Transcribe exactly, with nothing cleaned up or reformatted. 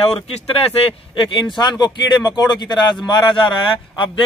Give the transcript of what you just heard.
और किस तरह से एक इंसान को कीड़े मकोड़ों की तरह आज मारा जा रहा है। आप देख।